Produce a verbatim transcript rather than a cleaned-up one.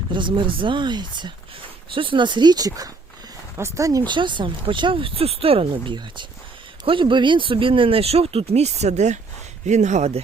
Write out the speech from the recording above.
Розмерзається. Щось у нас Річик останнім часом почав в цю сторону бігати. Хоч би він собі не знайшов тут місця, де він гаде.